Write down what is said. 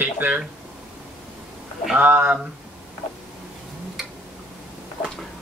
Take there?